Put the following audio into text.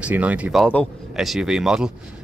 XC90 Volvo SUV model.